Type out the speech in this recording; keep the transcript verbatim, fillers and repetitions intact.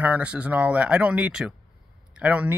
harnesses and all that. I don't need to. I don't need.